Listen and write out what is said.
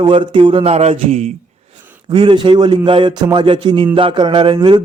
वर तीव्र नाराजी. वीरशैव लिंगायत समाजाची निंदा करणाऱ्यांविरुद्ध.